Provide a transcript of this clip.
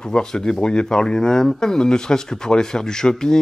Pouvoir se débrouiller par lui-même, ne serait-ce que pour aller faire du shopping.